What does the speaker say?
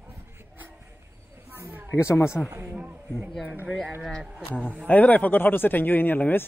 Thank you so much, sir. You're very arrived. Even I forgot how to say thank you in your language.